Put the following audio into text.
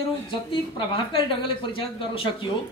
जति प्रभावकारी ढङ्गले परिचालित गर्न सकियो।